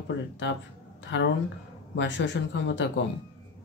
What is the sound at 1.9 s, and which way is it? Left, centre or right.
Speech, left.